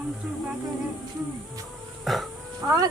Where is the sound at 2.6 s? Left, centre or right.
Right.